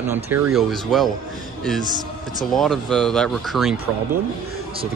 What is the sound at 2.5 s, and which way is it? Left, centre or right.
Speech, centre.